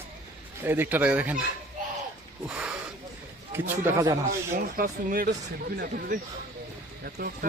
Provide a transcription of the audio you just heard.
এই দিকটা দেখেন, উফ, কিচ্ছু দেখা যায় না।